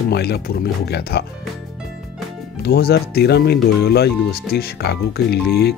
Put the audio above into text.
माइलापुर में हो गया था। 2013 में लोयोला यूनिवर्सिटी शिकागो के ले